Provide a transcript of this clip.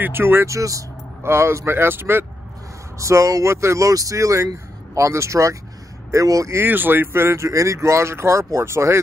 2 inches is my estimate. So with the low ceiling on this truck, it will easily fit into any garage or carport. So hey,